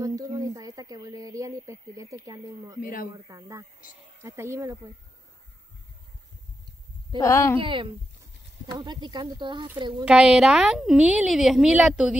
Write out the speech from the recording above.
Nocturno, ni saeta que volaría, ni pestilente que ande en mortandad. Hasta allí me lo puedo. Pero sí que estamos practicando todas las preguntas. Caerán 1000 y 10,000 a tu